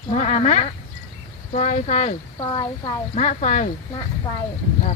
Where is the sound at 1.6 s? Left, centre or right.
Left.